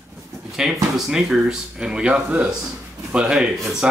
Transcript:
We came for the sneakers and we got this. But hey, it's